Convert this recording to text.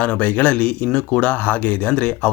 ಬೈಗಳಲ್ಲಿ ಇನ್ನೂ ಕೂಡ ಹಾಗೆ ಇದೆ. ಅಂದ್ರೆ.